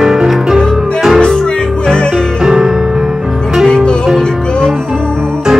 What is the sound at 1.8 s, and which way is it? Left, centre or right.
Music, centre.